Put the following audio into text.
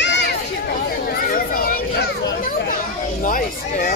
Nice.